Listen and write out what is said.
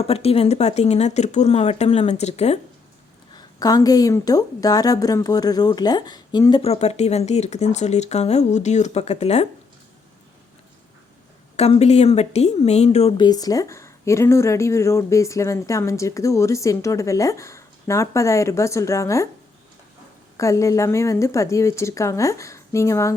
Property வந்து பார்த்தீங்கன்னா திருப்பூர் மாவட்டம்ல அமைஞ்சிருக்கு. காங்கேயம் டு தாராபுரம் போகிற ரோட்டில் இந்த ப்ராப்பர்ட்டி வந்து இருக்குதுன்னு சொல்லியிருக்காங்க. ஊதியூர் பக்கத்தில் கம்பிளியம்பட்டி மெயின் ரோட் பேஸில் 200 அடி ரோட் பேஸில் வந்துட்டு அமைஞ்சிருக்குது. ஒரு சென்ட்டோட விலை 40,000 ரூபாய் சொல்கிறாங்க. கல் எல்லாமே வந்து பதிய வச்சுருக்காங்க. நீங்கள் வாங்க.